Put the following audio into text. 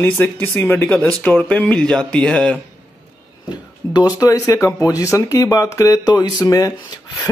से किसी medical store पे मिल जाती है। दोस्तों, इसके कंपोजिशन की बात करें तो इसमें।